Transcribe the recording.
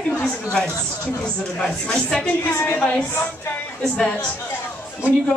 Second piece of advice, two pieces of advice. My second piece of advice is that when you go